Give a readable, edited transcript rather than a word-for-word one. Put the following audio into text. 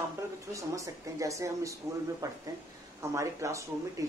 Example के through समझ सकते हैं। जैसे हम स्कूल में पढ़ते हैं, हमारे क्लासरूम में।